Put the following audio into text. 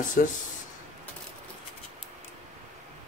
This.